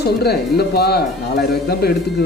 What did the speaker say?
சொல்கிறேன், இல்லைப்பா 4000 ரூபாய்க்கு தான் எடுத்துக்கிறோம்.